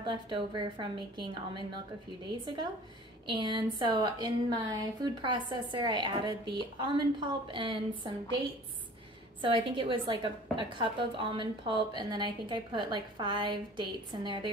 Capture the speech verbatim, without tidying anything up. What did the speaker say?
Left over from making almond milk a few days ago. And so in my food processor, I added the almond pulp and some dates. So I think it was like a, a cup of almond pulp, and then I think I put like five dates in there. They